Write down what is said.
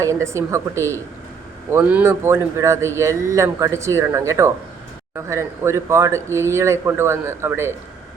എന്റെ സിംഹക്കുട്ടി, ഒന്നുപോലും വിടാതെ എല്ലാം കടിച്ചു കീറണം കേട്ടോ. മനോഹരൻ ഒരുപാട് എലികളെ കൊണ്ടുവന്ന് അവിടെ.